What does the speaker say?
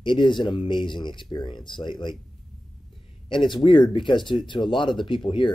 It is an amazing experience. Like, and it's weird because to a lot of the people here,